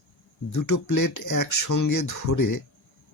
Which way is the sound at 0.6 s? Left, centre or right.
Left.